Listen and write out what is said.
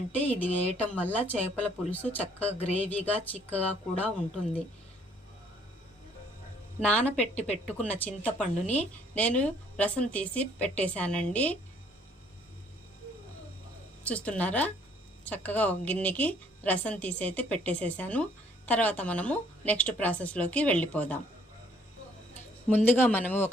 అంటే ఇది వేయటం వల్ల చేపల పులుసు చక్కగా గ్రేవీగా చిక్కగా కూడా ఉంటుంది. నానపెట్టి పెట్టుకున్న చింతపండుని నేను రసం తీసి పెట్టేశానండి. చూస్తున్నారా, చక్కగా ఒక గిన్నెకి రసం తీసి అయితే పెట్టేసేసాను. తర్వాత మనము నెక్స్ట్ ప్రాసెస్లోకి వెళ్ళిపోదాం. ముందుగా మనము ఒక